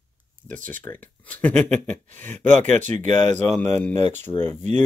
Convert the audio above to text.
That's just great. But I'll catch you guys on the next review.